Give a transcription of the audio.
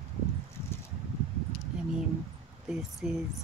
I mean, this is